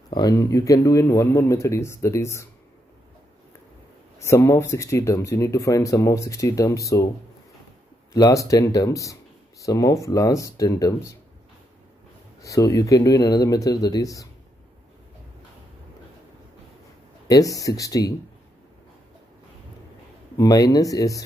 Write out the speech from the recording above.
And you can do in one more method is, that is sum of 60 terms. You need to find sum of 60 terms. So last 10 terms, sum of last 10 terms. So you can do in another method, that is S60 minus S.